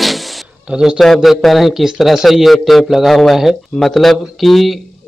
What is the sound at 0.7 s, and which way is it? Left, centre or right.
Speech, centre.